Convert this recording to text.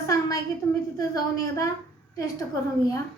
सांगणार की तुम्ही तिथं जाऊन एकदा टेस्ट करून या.